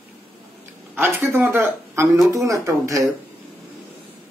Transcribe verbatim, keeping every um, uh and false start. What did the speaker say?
আজকে তোমাদের আমি নতুন একটা অধ্যায়ের।